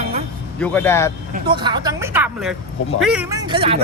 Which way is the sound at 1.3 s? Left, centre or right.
Centre.